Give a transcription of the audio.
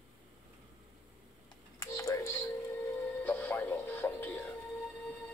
Space, the final frontier.